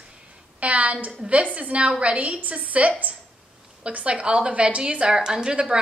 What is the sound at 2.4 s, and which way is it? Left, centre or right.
A woman's voice, right.